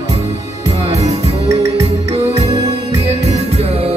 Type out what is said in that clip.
Toàn thu cương thiên.